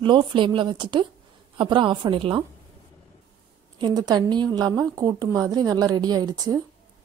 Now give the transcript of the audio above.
Low ஃப்ளேமில் வச்சுட்டு அப்புறம் ஆஃப் பண்ணிடலாம். எந்த தண்ணியும் இல்லாமல் கூட்டு மாதிரி நல்லா ரெடி ஆயிடுச்சு.